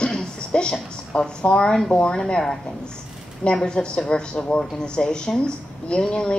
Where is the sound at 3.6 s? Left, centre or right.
Left.